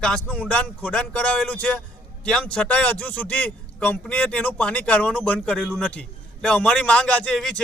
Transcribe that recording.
કાંસનું ઊંડાણ ખોદાણ કરાવેલું છે, તેમ છતાંય હજુ સુધી કંપનીએ તેનું પાણી કાઢવાનું બંધ કરેલું નથી. એટલે અમારી માંગ આજે એવી છે.